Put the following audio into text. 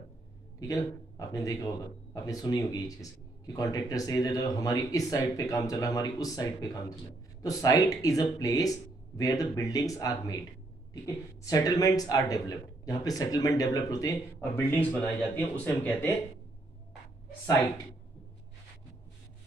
ठीक है ना। आपने देखा होगा, आपने सुनी होगी ये चीज़ कि कॉन्ट्रैक्टर से तो हमारी इस साइट पे काम चल रहा है, हमारी उस साइट पे काम चल रहा है। तो site is a place where the buildings are made, ठीक है। Settlements are developed, जहाँ पे सेटलमेंट डेवलप्ड होते हैं और बिल्डिंग्स बनाई जाती हैं उसे हम कहते हैं साइट।